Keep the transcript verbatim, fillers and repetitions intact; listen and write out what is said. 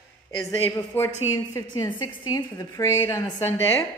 Is the April fourteenth, fifteenth, and sixteenth for the parade on the Sunday.